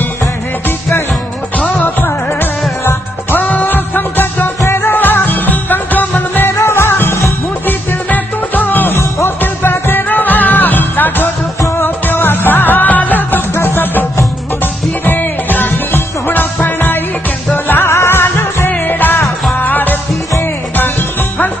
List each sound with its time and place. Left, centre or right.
1.8 s music: left
4.6 s music: left
7.6 s music: left
13.6 s music: left